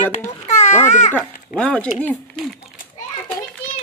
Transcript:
Lihat nih. Wah, dibuka. Wow, cek nih.